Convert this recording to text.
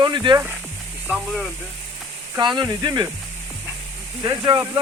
Onu de. İstanbul'da öldü. Kanuni değil mi? Sen cevapla.